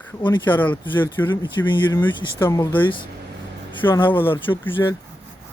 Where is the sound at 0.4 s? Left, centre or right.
Centre.